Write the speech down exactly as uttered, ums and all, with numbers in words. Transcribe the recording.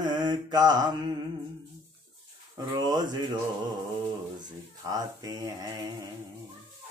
का हम रोज रोज खाते हैं।